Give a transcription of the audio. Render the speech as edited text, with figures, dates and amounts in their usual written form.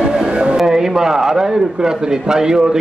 今あらゆるクラスに対応で